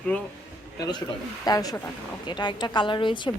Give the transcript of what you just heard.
1300 টাকা। 1300 টাকা। ওকে, এটা একটা কালার রয়েছে।